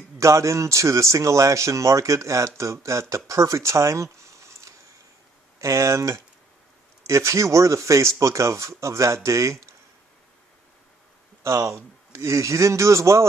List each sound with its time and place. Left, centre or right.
0.2 s speech: right
11.4 s speech: right